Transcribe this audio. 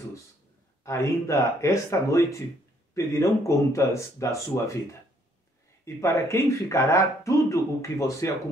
Ainda esta noite pedirão contas da sua vida. E para quem ficará tudo o que você acumulou?